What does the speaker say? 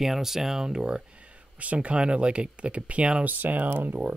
Piano sound or some kind of like a piano sound or.